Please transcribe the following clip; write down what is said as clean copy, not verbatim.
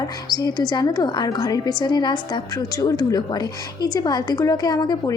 সেহেতু জানো তো, আর ঘরের পেছনে রাস্তা প্রচুর ধুলো পড়ে। এই যে বালতিগুলোকে আমাকে